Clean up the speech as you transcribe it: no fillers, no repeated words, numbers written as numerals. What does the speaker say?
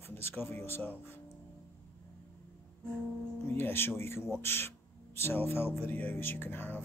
And discover yourself. I mean, yeah, sure, you can watch self-help videos, you can have